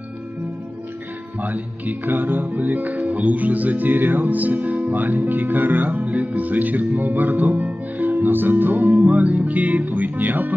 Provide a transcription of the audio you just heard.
Маленький кораблик в луже затерялся, маленький кораблик зачерпнул бортом, но зато маленький плыть не опасался.